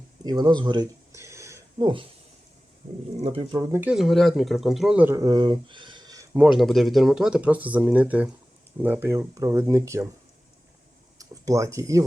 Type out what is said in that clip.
І воно згорить. Ну, напівпровідники згорять, мікроконтролер можна буде відремонтувати, просто замінити напівпровідники в платі. І